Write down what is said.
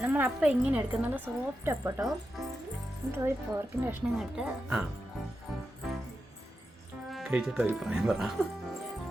നമ്മൾ അപ്പം ഇങ്ങനെ എടുക്കും, നല്ല സോഫ്റ്റ് അപ്പം കേട്ടോ. എന്നിട്ട് ഒരു പോർക്കിന്റെ കഷ്ണം കേട്ട് ആ, കഴിച്ചിട്ട് അഭിപ്രായം പറ.